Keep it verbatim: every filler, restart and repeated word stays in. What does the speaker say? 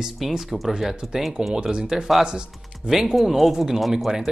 Spins que o projeto tem com outras interfaces, vem com o novo GNOME quarenta.